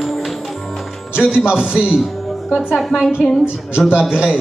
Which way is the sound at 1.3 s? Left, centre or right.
Centre.